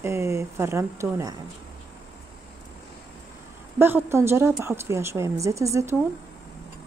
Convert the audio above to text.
فرمته ناعم. باخد طنجرة بحط فيها شوية من زيت الزيتون.